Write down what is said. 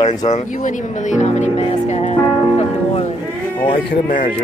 Signs on it. You wouldn't even believe how many masks I have from New Orleans. Oh, I could imagine.